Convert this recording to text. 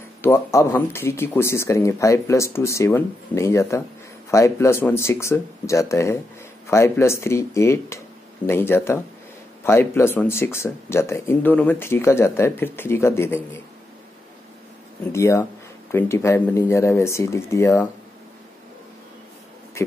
तो अब हम 3 की कोशिश करेंगे। 5 + 2 7 नहीं जाता, 5 + 1 6 जाता है, 5 + 3 8 नहीं जाता, 5 + 1 6 जाता है। इन दोनों में 3 का जाता है, फिर 3 का दे देंगे। दिया 25 में नहीं जा रहा है, वैसे ही लिख दिया।